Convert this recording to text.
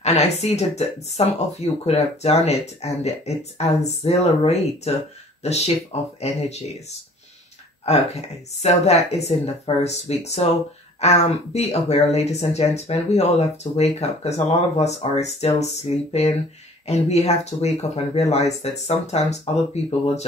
And I see that some of you could have done it and it accelerate the shift of energies. Okay, so that is in the first week. So be aware, ladies and gentlemen, we all have to wake up because a lot of us are still sleeping, and we have to wake up and realize that sometimes other people will